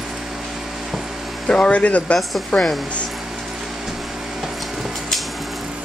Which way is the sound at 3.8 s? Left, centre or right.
Centre.